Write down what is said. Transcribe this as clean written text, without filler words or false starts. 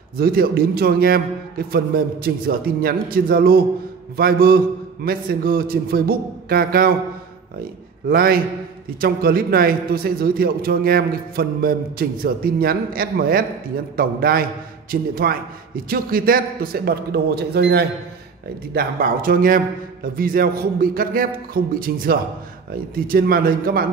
Giới thiệu đến cho anh em cái phần mềm chỉnh sửa tin nhắn trên Zalo, Viber, Messenger trên Facebook, Kakao, Line. Thì trong clip này tôi sẽ giới thiệu cho anh em cái phần mềm chỉnh sửa tin nhắn SMS, tin nhắn tổng đài trên điện thoại. Thì trước khi test tôi sẽ bật cái đồng hồ chạy dây này. Đấy, thì đảm bảo cho anh em là video không bị cắt ghép, không bị chỉnh sửa. Đấy, thì trên màn hình các bạn.